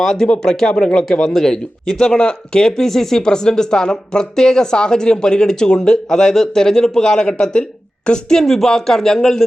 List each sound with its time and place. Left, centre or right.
0.0 s speech: centre
1.3 s speech: centre
1.9 s speech: left
8.4 s speech: centre